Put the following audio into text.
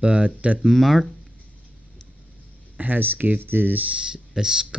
But that Mark has give this a